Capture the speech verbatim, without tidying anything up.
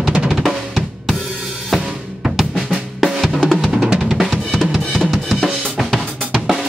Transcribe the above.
(no speech)